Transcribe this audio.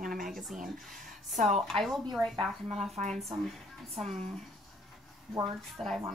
In a magazine. So I will be right back. I'm going to find some words that I want.